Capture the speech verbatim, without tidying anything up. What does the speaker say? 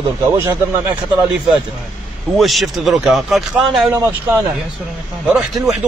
دركا واش هضرنا معاك الخطرة اللي فاتت؟ واش شفت دركا؟ قاك قانع ولا ماكش قانع؟ Bien sûr راني قانع. رحت لواحد.